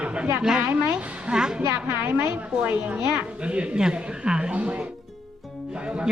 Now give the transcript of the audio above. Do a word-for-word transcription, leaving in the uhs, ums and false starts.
อยากหายไหม ฮะ อยากหายไหมป่วยอย่างเงี้ย อยากหาย